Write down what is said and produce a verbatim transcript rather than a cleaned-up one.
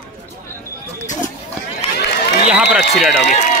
यहाँ पर अच्छी रेड होगी।